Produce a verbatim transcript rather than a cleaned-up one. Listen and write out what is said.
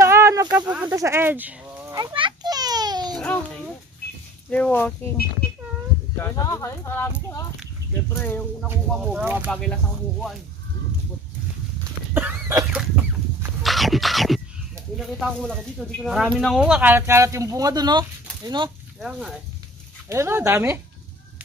Doon, wag ka pupunta sa edge. I'm walking. You're walking. Siyempre, yung nakuha mo, bumabagay lang sa kumukuha eh. Yung nakita ko malaki dito, di ko na Marami nang unga, kalat-kalat yung bunga dun, oh. Ayun, oh. Kaya nga eh. Ayun, oh, dami.